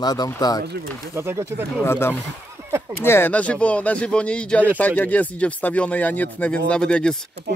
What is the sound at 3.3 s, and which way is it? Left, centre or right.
Speech, left.